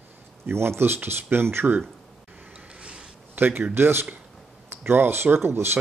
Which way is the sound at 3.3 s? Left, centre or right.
Right.